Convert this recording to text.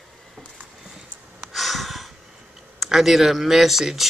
I did a message.